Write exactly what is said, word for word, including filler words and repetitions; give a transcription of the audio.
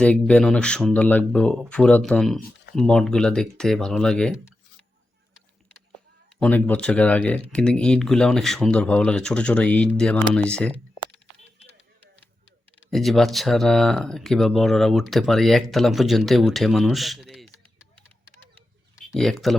দেখবেন অনেক সুন্দর লাগবে। পুরাতন মঠগুলা দেখতে ভালো লাগে, অনেক বছরের আগে। কিন্তু ইটগুলা অনেক সুন্দর ভালো লাগে, ছোট ছোট ইট দিয়ে বানানো হয়েছে। এই যে বাচ্চারা কিংবা বড়রা উঠতে পারে, একতলা পর্যন্ত উঠে মানুষ, এই একতলা।